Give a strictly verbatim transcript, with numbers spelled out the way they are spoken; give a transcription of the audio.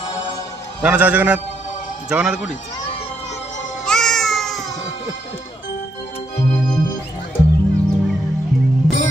ଜଗନ୍ନାଥ, ଜୟ ଜଗନ୍ନାଥ। ଜଗନ୍ନାଥ କୋଉଠି?